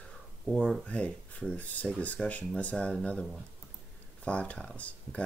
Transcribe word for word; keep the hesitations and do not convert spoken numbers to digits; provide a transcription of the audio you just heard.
Or, hey, for the sake of discussion, let's add another one. Five tiles, okay?